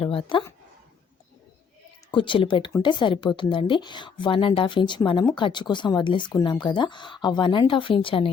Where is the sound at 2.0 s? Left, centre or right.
Centre.